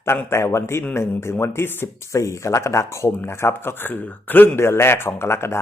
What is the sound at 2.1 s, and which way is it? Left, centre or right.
Speech, left.